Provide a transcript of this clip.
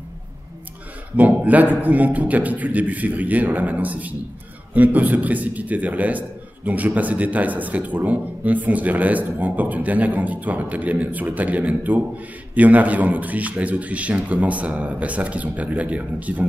Bon, là, du coup, Mantoue capitule début février, alors là, maintenant, c'est fini. On peut se précipiter vers l'Est, donc je passe les détails, ça serait trop long. On fonce vers l'Est, on remporte une dernière grande victoire sur le Tagliamento, et on arrive en Autriche. Là, les Autrichiens commencent à savent qu'ils ont perdu la guerre, donc ils vont